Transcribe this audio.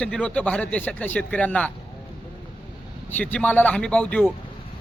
दिलं होतं भारत देशातल्या शेतकऱ्यांना, शेतीमालाला हमीभाव देऊ.